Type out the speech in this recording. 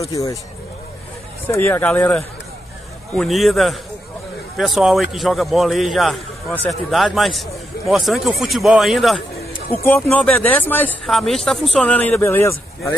Aqui hoje. Isso aí, a galera unida, pessoal aí que joga bola aí já com uma certa idade, mas mostrando que o futebol ainda, o corpo não obedece, mas a mente está funcionando ainda, beleza.